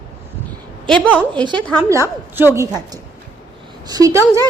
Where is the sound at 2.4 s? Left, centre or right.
Centre.